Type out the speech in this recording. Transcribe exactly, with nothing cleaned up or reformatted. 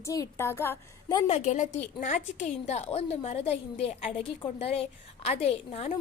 ಹೆಜ್ಜೆ ಇಟ್ಟಾಗ ನನ್ನ ಗೆಳತಿ ನಾಚಿಕೆಯಿಂದ ಒಂದು ಮರದ ಹಿಂದೆ ಅಡಗಿಕೊಂಡರೆ ಅದೇ ನಾನು.